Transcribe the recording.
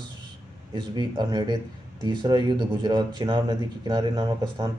ईस्वी अनिर्णित। तीसरा युद्ध गुजरात चिनाब नदी के किनारे नामक स्थान।